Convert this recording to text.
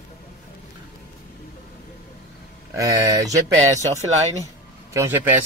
GPS offline, que é um GPS.